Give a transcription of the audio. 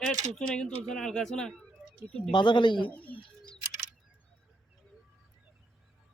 তুলছো না, কিন্তু তুলছো না, আলগা আছো না। বাজা ফেলে।